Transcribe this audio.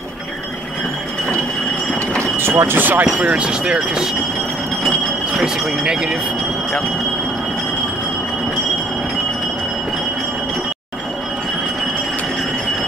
Just watch your side clearances there, because it's basically negative. Yep.